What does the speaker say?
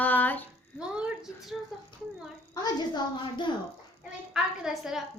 Var, itiraz hakkım var. Ama cezalarda yok. Evet arkadaşlara.